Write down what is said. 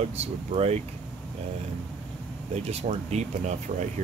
Lugs would break, and they just weren't deep enough right here.